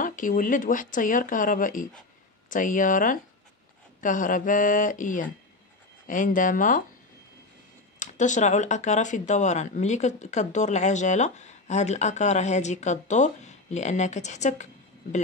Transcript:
كيولد واحد التيار كهربائي، تيارا كهربائيا عندما تشرع الأكارة في الدوران. ملي كتدور العجلة، هاد الأكارة هادي كتدور لأنها كتحتك.